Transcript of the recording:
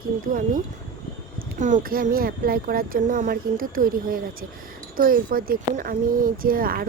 কিন্তু আমি মুখে আমি অ্যাপ্লাই করার জন্য আমার কিন্তু তৈরি হয়ে গেছে। তো এরপর দেখুন আমি যে আরও।